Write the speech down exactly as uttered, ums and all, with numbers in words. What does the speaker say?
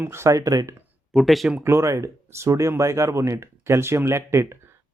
Citrate, potassium chloride, sodium bicarbonate, calcium lactate.